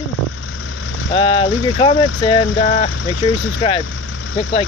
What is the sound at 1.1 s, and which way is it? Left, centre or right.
Speech, left.